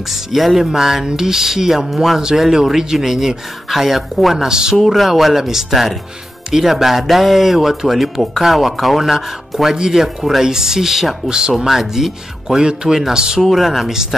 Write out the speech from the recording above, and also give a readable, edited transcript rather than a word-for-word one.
Yale maandishi ya mwanzo, yale original yenyewe hayakuwa na sura wala mistari, ila baadaye watu walipokaa wakaona kwa ajili ya kurahisisha usomaji, kwa hiyo tuwe na sura na mistari.